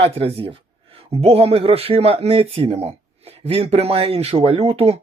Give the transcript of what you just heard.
Разів. Бога ми грошима не оцінимо. Він приймає іншу валюту.